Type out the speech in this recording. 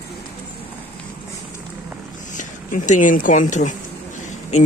Não tenho encontro.